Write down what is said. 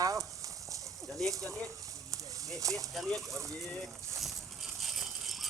หย่อนอีก หย่อนอีก อีก หย่อนอีก หย่อนอีก